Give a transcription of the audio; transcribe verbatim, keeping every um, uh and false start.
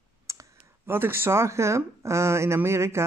Wat ik zag uh, in Amerika.